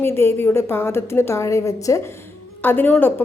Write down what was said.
ദേവിയുടെ പാദത്തിന് താഴെ വെച്ച് അതിനോടൊപ്പം.